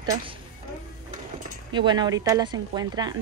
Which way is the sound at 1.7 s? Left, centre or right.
Centre.